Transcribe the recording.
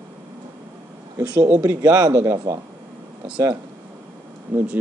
Eu sou obrigado a gravar, tá certo? No dia.